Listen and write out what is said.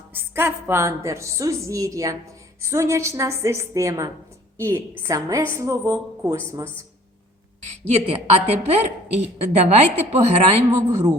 Скафандр, сузір'я, сонячна система і саме слово космос. Діти, а тепер давайте пограємо в гру.